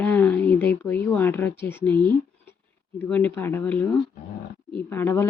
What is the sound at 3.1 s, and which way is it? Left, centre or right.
Speech, centre.